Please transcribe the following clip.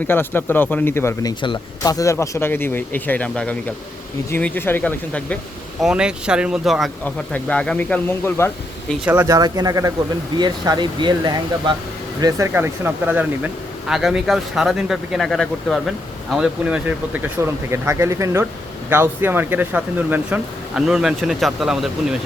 আগামীকাল আসলে আপনারা অফারে নিতে পারবেন ইনশাল্লাহ। 5500 টাকা দিব এই শাড়িটা আমরা আগামীকাল। Jimmy Choo sari collection থাকবে, অনেক শাড়ির মধ্যে অফার থাকবে আগামীকাল মঙ্গলবার ইনশাল্লাহ। যারা কেনাকাটা করবেন বিয়ের শাড়ি, বিয়ের লেহেঙ্গা বা ড্রেসের কালেকশন আপনারা যারা নেবেন, আগামীকাল সারাদিন ব্যাপী কেনাকাটা করতে পারবেন আমাদের পূর্ণিমা শাড়ির প্রত্যেকটা শোরুম থেকে। ঢাকা এলিফেন্ট রোড, গাউসিয়া মার্কেটের সাথে নূর ম্যানশন, আর নূর ম্যানশনের চারতলা আমাদের পূর্ণিমা।